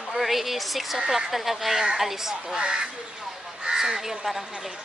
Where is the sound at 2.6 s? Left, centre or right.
Centre.